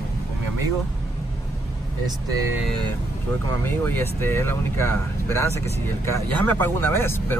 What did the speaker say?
Con mi amigo. Voy con mi amigo y es la única esperanza que si el carro ya me apagó una vez, pero.